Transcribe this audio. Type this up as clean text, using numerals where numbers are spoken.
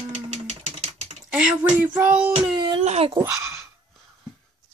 And we rolling like wow.